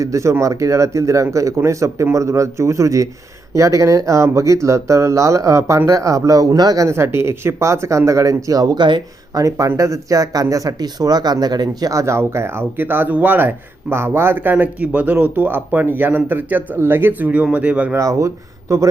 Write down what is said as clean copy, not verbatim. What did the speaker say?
Siddheshwar market यार्डातील दिनांक 19 September 2024 रोजी या ठिकाणी बघितलं तर लाल पांढऱ्या आपलं उन्हाळा कांद्यासाठी 105 कांदा गाड्यांची आवक आहे आणि पांढऱ्या जातीच्या कांद्यासाठी 16 कांदा गाड्यांची आज आवक आहे. आवकेत आज वाढ आहे. भावात काय नक्की बदल होतो, आपण यानंतरच्याच लगेच व्हिडिओमध्ये बघणार आहोत. तोपर्यंत.